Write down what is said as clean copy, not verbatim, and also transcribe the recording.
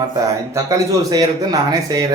தக்காளி சோறு செய்கிறது நானே செய்கிறேன்.